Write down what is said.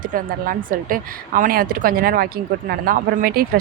வந்துடலான்னு சொல்லிட்டு அவனையும் அவுத்துட்டு கொஞ்ச நேரம் வாக்கிங் கூட்டு நடந்தோம். அப்புறமேட்டு.